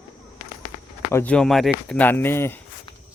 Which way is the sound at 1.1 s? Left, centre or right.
Centre.